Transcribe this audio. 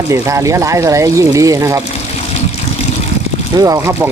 นี่ถ้าเหลือหลายเท่าไหร่ยิ่งดีนะครับ คือเอาเขาป้อง